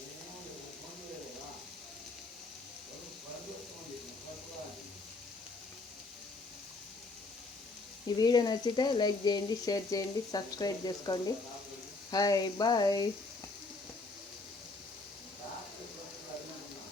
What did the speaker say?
ఈ వీడియో నచ్చితే లైక్ చేయండి, షేర్ చేయండి, సబ్స్క్రైబ్ చేసుకోండి. Hi, bye.